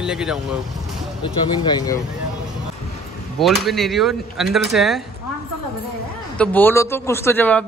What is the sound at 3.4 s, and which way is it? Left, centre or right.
Speech, centre.